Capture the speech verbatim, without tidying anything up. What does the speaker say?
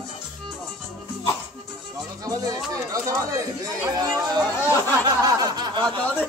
No, no se vale decir, no se vale decir.